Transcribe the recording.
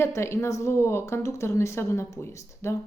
І на зло кондуктору не сяду на поїзд. Да?